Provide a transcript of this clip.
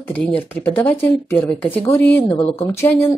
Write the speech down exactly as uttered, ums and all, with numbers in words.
Тренер-преподаватель первой категории новолукомчанин.